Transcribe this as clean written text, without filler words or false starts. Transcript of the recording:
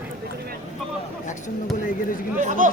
1-0 গোলে এগিয়ে রয়েছে কিন্তু।